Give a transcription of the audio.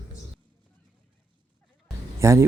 Ya'ni.